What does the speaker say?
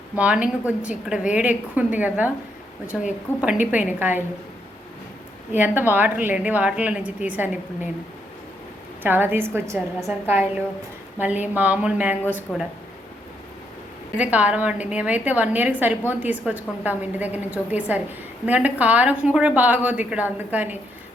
Morning కొంచెం ఇక్కడ వేడి ఎక్కువ ఉంది కదా, కొంచెం ఎక్కువ పండిపోయినాయి కాయలు. ఇదంతా వాటర్ లేండి, వాటర్లో నుంచి తీసాను ఇప్పుడు నేను. చాలా తీసుకొచ్చారు రసం కాయలు, మళ్ళీ మామూలు మ్యాంగోస్ కూడా. ఇదే కారం అండి. మేమైతే 1 ఇయర్కి సరిపోని తీసుకొచ్చుకుంటాం ఇంటి దగ్గర నుంచి ఒకేసారి, ఎందుకంటే కారం కూడా బాగోదు ఇక్కడ, అందుకని.